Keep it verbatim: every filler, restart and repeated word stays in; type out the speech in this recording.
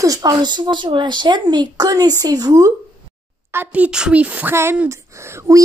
Que je parle souvent sur la chaîne, mais connaissez-vous Happy Tree Friend? Oui.